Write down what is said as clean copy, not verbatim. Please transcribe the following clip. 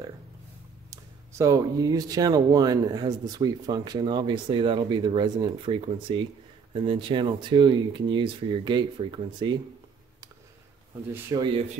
So you use channel 1, it has the sweep function. Obviously that'll be the resonant frequency. And then channel 2 you can use for your gate frequency. I'll just show you if